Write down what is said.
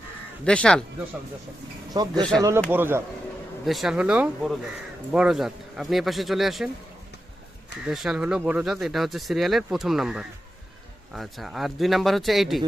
দেশাল। দেশাল, দেশাল, সব দেশাল হলো বড় জাত। দেশাল হলো বড় জাত। বড় জাত। আপনি এপাশে চলে আসেন। দেশাল হলো বড় জাত। এটা হচ্ছে সিরিয়ালের প্রথম নাম্বার। আচ্ছা, আর দুই নাম্বার হচ্ছে এইটি।